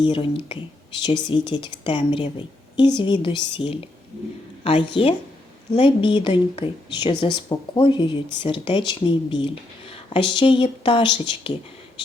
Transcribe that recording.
Зіроньки, що світять в темряві, і звідусіль. А є лебідоньки, що заспокоюють сердечний біль. А ще є пташечки,